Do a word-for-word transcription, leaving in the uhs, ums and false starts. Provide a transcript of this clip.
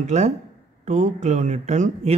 Two kilonewton.